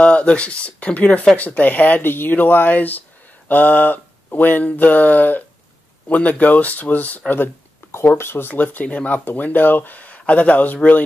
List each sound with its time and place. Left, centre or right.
0.0 s speech: left
8.1 s speech: left
8.5 s speech: left